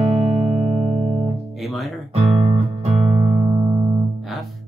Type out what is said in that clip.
A minor, F.